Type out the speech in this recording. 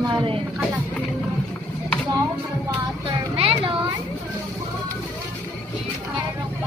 Nakalagay. So, watermelon. And meron.